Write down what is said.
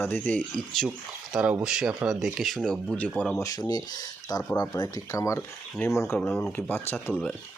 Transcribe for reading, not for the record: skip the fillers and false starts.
দিতে ইচ্ছুক, তারা অবশ্যই আপনারা দেখে শুনে বুঝে পরামর্শ নিয়ে তারপর আপনারা একটি খামার নির্মাণ করবেন, এমনকি বাচ্চা তুলবেন।